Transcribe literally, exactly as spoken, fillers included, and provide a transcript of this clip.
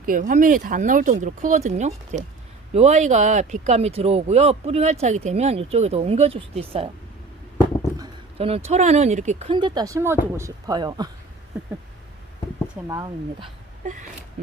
이게 화면이 다 안 나올 정도로 크거든요. 이제 요 아이가 빛감이 들어오고요. 뿌리 활착이 되면 이쪽에도 옮겨줄 수도 있어요. 저는 철화는 이렇게 큰 데다 심어주고 싶어요. 제 마음입니다.